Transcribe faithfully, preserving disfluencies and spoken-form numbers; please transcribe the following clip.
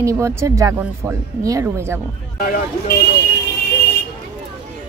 নিব হচ্ছে ড্রাগন ফল, নিয়ে রুমে যাব।